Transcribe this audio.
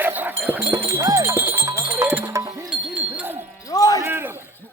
தீரு, தீரு, திறன். வீரம்.